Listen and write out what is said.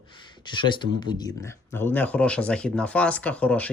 чи щось тому подібне. Головне, хороша західна фаска, хороший.